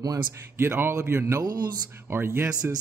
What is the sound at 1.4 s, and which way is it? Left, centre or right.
Music, right.